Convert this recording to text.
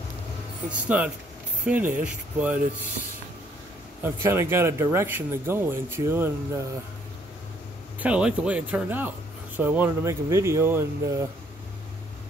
It's not finished, but I've kind of got a direction to go into, and kind of like the way it turned out. So I wanted to make a video and